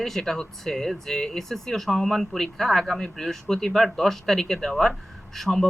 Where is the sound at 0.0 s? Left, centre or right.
Centre.